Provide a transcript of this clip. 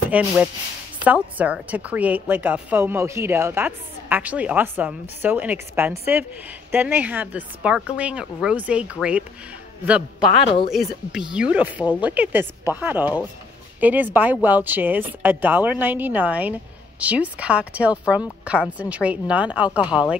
In with seltzer to create like a faux mojito. That's actually awesome. So inexpensive. Then they have the sparkling rosé grape. The bottle is beautiful. Look at this bottle. It is by Welch's, $1.99. Juice cocktail from concentrate, non-alcoholic.